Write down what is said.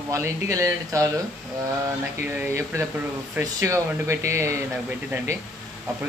వాళ్ళ ఇంటికి వెళ్ళాలంటే చాలు, నాకు ఎప్పటికప్పుడు ఫ్రెష్గా వండి పెట్టి నాకు పెట్టిందండి. అప్పుడు.